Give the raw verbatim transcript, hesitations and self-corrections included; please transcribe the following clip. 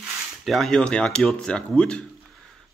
Der hier reagiert sehr gut.